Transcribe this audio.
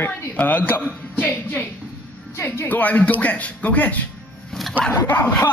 Go. J, J, J, J. Go, Ivan. Go catch. Go catch.